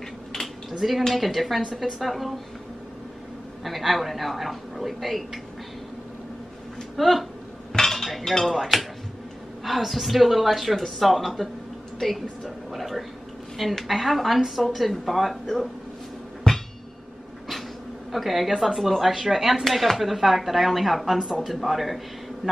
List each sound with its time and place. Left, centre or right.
0.7 s speech: centre
3.6 s speech: centre
7.0 s speech: centre
7.7 s dishes: centre
8.3 s speech: centre
16.5 s music: centre
18.1 s speech: centre
19.6 s speech: centre